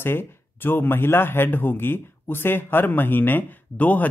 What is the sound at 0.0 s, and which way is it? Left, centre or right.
A man's voice, left.